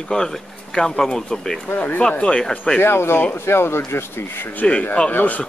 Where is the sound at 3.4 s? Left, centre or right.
Left.